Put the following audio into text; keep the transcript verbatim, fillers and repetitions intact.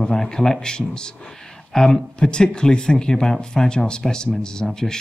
Of our collections, um, particularly thinking about fragile specimens, as I've just